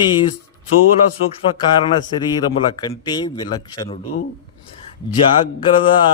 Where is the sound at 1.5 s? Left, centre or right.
Centre.